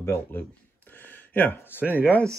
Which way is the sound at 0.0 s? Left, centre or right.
Left.